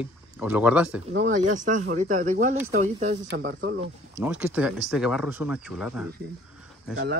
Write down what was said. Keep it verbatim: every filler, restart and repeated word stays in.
¿O lo guardaste? No, allá está, ahorita. Da igual esta ollita es de San Bartolo. No, es que este, este barro es una chulada. Sí, sí. Es-